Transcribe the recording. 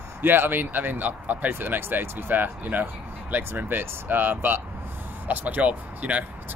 Yeah, I mean, I paid for it the next day, to be fair, you know, legs are in bits, but that's my job, you know, to